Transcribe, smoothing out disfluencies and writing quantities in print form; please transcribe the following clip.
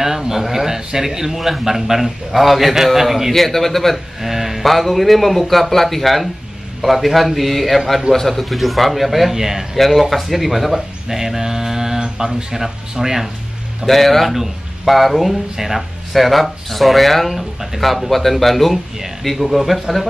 Mau kita sharing ilmu lah bareng-bareng. Oh gitu. Gitu. Iya teman-teman. Pak Agung ini membuka pelatihan di MA217 Farm ya Pak ya? Iya. Yang lokasinya di mana Pak? Daerah Parung Serap Soreang, Daerah Bandung. Parung Serap Serap Soreang, Kabupaten Bandung. Iya. Di Google Maps ada Pak?